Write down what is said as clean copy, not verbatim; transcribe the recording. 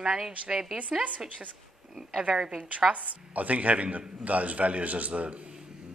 Manage their business, which is a very big trust. I think having those values as the